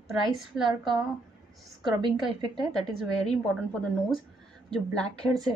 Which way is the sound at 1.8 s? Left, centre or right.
Centre.